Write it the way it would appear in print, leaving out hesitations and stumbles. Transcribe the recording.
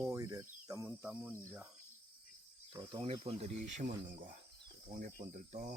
이래 따문따문 이제 또 동네 분들이 심었는 거, 또 동네 분들도.